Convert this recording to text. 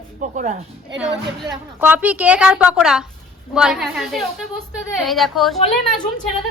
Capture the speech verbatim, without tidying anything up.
Pakora. Coffee, cake আর পকোড়া বল। ওকে বসতে দে। এই দেখো। বলে না, ঝুম ছেড়ে দে।